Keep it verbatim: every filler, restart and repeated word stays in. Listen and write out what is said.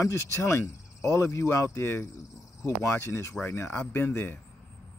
I'm just telling all of you out there who are watching this right now, I've been there.